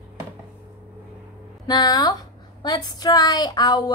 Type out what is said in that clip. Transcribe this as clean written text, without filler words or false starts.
Now, let's try our